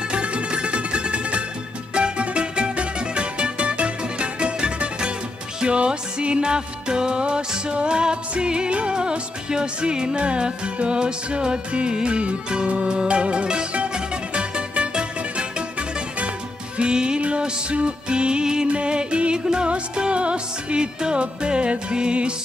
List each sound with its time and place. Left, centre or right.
0.1 s music: right
16.7 s music: right